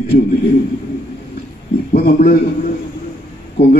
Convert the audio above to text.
വന്നില്ലേ? ഇപ്പൊ നമ്മള്.